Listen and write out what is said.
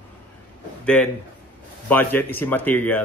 Then, budget is immaterial.